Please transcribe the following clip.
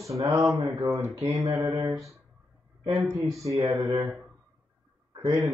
So now I'm going to go into game editors, NPC editor, create a